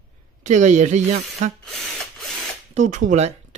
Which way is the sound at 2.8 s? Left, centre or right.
Right.